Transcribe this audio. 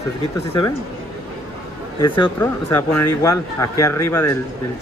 Sesguitos, ¿sí se ven? Ese otro se va a poner igual, aquí arriba del